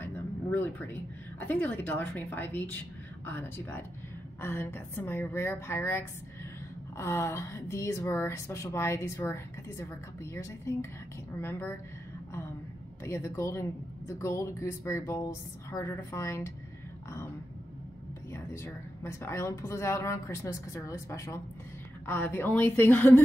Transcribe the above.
Them. Really pretty. I think they're like $1.25 each. Not too bad. And got some of my rare Pyrex. These were special buy. These were, got these over a couple years, I think. I can't remember. But yeah, the gold gooseberry bowls, harder to find. But yeah, these are my, I only pull those out around Christmas because they're really special. The only thing on the